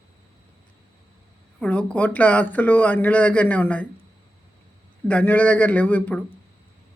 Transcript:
ఇప్పుడు కోట్ల ఆస్తులు అన్యుల దగ్గరనే ఉన్నాయి, ధన్యుల దగ్గర లేవు ఇప్పుడు.